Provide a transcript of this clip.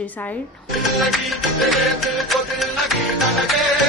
Side.